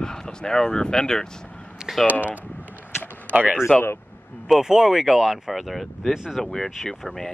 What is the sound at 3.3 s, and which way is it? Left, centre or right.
Speech, right.